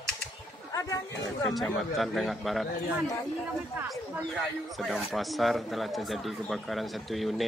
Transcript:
Kecamatan Rengat Barat. Sedang Pasar telah terjadi kebakaran satu unit.